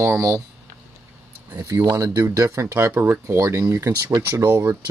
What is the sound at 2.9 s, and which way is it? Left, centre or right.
Speech, right.